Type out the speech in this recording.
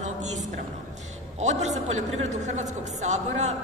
Ispravno. Odbor za poljoprivredu Hrvatskog sabora.